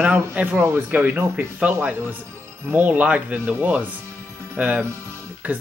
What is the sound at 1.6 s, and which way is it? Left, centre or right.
Speech, right.